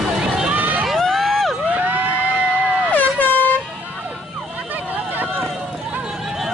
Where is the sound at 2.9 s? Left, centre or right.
Left.